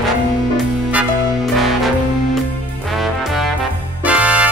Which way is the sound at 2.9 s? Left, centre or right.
Centre.